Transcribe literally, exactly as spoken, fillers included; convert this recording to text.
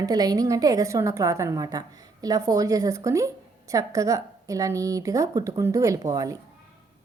అంటే లైనింగ్ అంటే ఎగస్ట్రా ఉన్న క్లాత్ అనమాట. ఇలా ఫోల్డ్ చేసేసుకుని చక్కగా ఇలా నీట్గా కుట్టుకుంటూ వెళ్ళిపోవాలి.